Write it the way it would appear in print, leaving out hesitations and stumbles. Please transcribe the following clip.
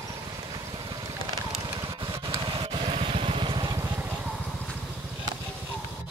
(no speech)